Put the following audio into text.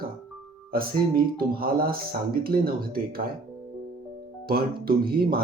असे मी तुम्हाला सांगितले नव्हते काय? पण तुम्ही.